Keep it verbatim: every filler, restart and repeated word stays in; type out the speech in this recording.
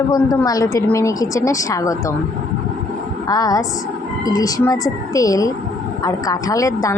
বন্ধু, মালতীর মিনি কিচেনে স্বাগতম। আজ ইলিশ মাছের তেল আর কাঁঠালের দানা।